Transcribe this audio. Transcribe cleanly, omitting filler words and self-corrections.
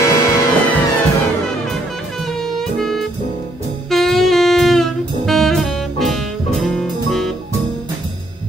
(no speech)